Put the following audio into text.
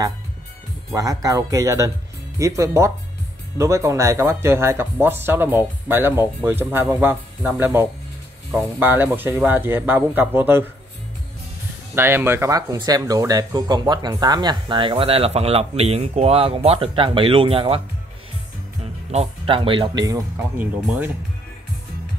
Và hát karaoke gia đình. Ghép với Bose. Đối với con này các bác chơi hai cặp Bose 601, 701, 10.2 vân vân, 501, còn 301 series 3 chỉ 3 4 cặp vô tư. Đây em mời các bác cùng xem độ đẹp của con Bose 1800 nha. Này các bác, đây là phần lọc điện của con Bose được trang bị luôn nha các bác. Nó trang bị lọc điện luôn, các bác nhìn độ mới này.